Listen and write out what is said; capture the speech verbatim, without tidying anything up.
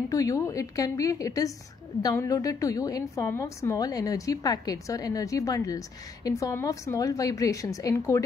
To you, it can be, it is downloaded to you in form of small energy packets or energy bundles, in form of small vibrations encoded.